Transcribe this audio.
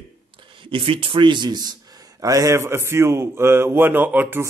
If it freezes, I have a few, one or two.